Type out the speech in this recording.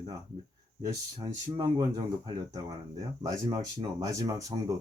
한 10만 권 정도 팔렸다고 하는데요. 마지막 신호, 마지막 성도.